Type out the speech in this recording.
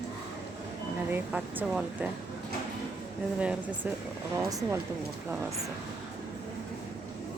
പിന്നെ അതേ പച്ച പോലത്തെ, ഇത് വേറെ സൈസ് റോസ് പോലത്തെ ഫ്ലവേഴ്സ്.